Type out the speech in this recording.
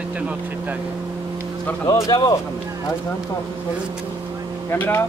Role যাবো। Camera.